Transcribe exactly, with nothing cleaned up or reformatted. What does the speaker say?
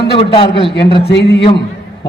இறந்து விட்டார்கள் என்ற செய்தியும்.